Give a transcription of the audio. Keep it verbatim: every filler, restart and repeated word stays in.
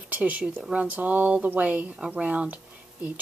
Tissue that runs all the way around each.